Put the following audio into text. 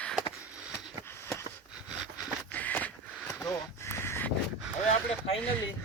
જો હવે આપણે ફાઇનલી.